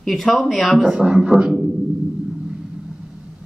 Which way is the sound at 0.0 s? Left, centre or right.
Centre.